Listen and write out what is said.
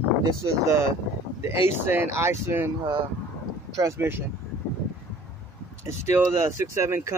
This is the Aisin transmission. It's still the 6.7